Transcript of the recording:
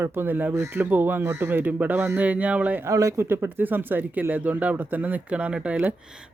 കുഴപ്പമൊന്നുമില്ല, വീട്ടിലും പോകും അങ്ങോട്ടും വരും. ഇവിടെ വന്നു കഴിഞ്ഞാൽ അവളെ കുറ്റപ്പെടുത്തി സംസാരിക്കില്ലേ, അതുകൊണ്ട് അവിടെ തന്നെ നിൽക്കണം എന്നിട്ട് അയാൾ.